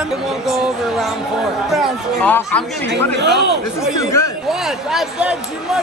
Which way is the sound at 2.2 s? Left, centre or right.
Centre.